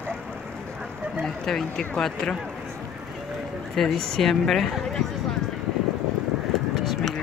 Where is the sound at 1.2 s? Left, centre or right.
Centre.